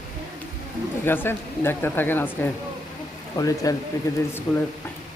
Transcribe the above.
ঠিক আছে, দেখতে থাকেন আজকে হোলি চাইল্ড প্রিকেজি স্কুলের।